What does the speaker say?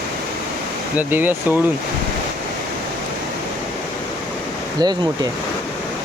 तिला देऊया सोडून. लयच मोठी आहे.